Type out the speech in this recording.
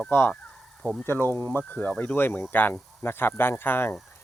แล้วก็ผมจะลงมะเขือไว้ด้วยเหมือนกันนะครับ ด้านข้าง